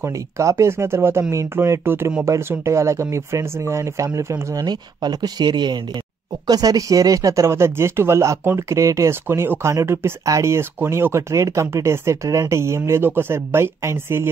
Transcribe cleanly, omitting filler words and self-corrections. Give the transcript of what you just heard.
Copy చేసుకున్న తర్వాత మీ ఇంట్లోనే 2-3 మొబైల్స్ ఉంటాయి. అలాగే మీ ఫ్రెండ్స్ని కానీ ఫ్యామిలీ ఫ్రెండ్స్ కానీ వాళ్ళకు షేర్ చేయండి. ఒక్కసారి షేర్ చేసిన తర్వాత జస్ట్ వాళ్ళు అకౌంట్ క్రియేట్ చేసుకొని ఒక 100 రూపీస్ యాడ్ చేసుకొని ఒక ట్రేడ్ కంప్లీట్ చేస్తే, ట్రేడ్ అంటే ఏం లేదు, ఒకసారి by and sale.